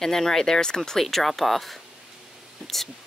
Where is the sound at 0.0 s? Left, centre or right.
Centre.